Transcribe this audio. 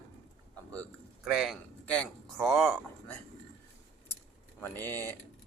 อำเภอแก้งคร้อนะ วันนี้